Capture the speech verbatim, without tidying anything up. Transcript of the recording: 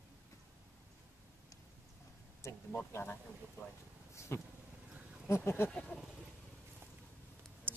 Tỉnh một cả này, được rồi.